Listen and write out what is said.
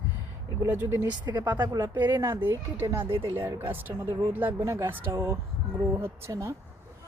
এগুলো যদি নিচ থেকে পাতাগুলো পেরে না দেই, কেটে না দেই, তাহলে আর গাছটার মধ্যে রোদ লাগবে না, গাছটাও গ্রো হচ্ছে না।